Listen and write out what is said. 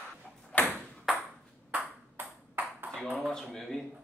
Do you want to watch a movie?